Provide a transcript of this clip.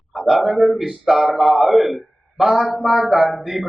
હાદાનગર વિસ્તારમાં આવેલ મહાત્મા ગાંધી.